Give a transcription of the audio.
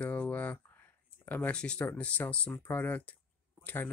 So I'm actually starting to sell some product, kind